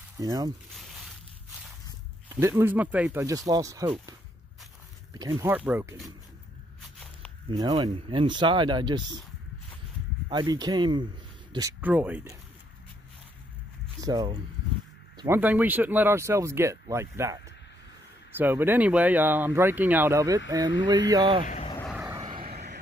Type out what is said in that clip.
You know, I didn't lose my faith. I just lost hope. Became heartbroken. You know, and inside I became destroyed. So it's one thing we shouldn't let ourselves get like that. So, but anyway, I'm breaking out of it, and we